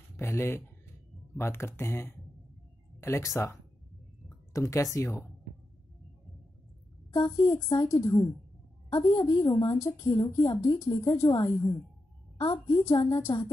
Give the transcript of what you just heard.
पहले बात करते हैं, एलेक्सा तुम कैसी हो? काफ़ी एक्साइटेड हूँ। अभी अभी रोमांचक खेलों की अपडेट लेकर जो आई हूँ। आप भी जानना चाहते?